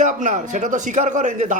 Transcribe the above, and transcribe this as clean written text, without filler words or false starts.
আপনার, সেটা তো স্বীকার করেন যে।